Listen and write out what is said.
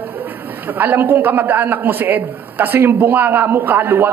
Alam kong kamag-anak mo si Ed kasi yung bunganga mo kaluwag.